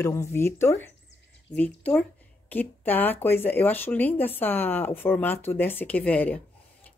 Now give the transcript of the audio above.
Victor, que tá coisa... Eu acho linda o formato dessa echeveria.